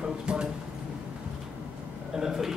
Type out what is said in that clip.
Post bind. And then for